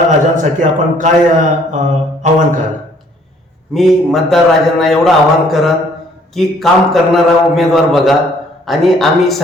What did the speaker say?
राजांसाठी आपण काय आवाहन कराल? मी मतदार राजांना एवढं आवाहन करन की काम करणारा उमेदवार बघा आणि आम्ही.